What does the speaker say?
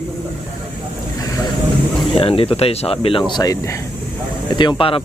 Yan, dito tayo sa kabilang side. Ito yung parang